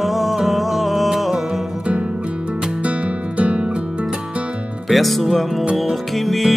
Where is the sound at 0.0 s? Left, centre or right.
Centre.